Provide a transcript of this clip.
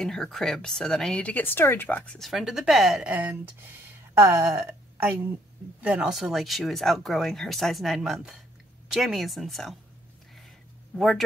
in her crib, so then I needed to get storage boxes for under the bed, and I then also, like, she was outgrowing her size 9 month jammies, and so wardrobe.